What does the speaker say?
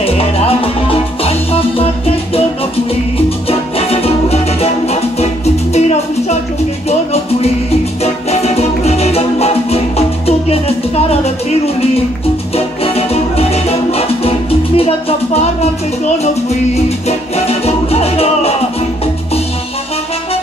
Ay, mamá, que yo no fui. Yo te aseguro que yo no fui. Mira, muchacho, que yo no fui. Yo te aseguro que yo no fui. Tú tienes cara de pirulí. Yo te aseguro que yo no fui. Mira, chaparra, que yo no fui. Yo te aseguro que yo no fui.